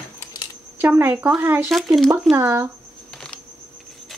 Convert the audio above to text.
Trong này có hai Shopkins bất ngờ.